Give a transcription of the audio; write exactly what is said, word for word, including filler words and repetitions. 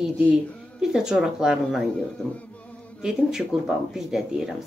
Idi. Bir də corablarından yığdım. Dedim ki, qurban, bir də deyirəm.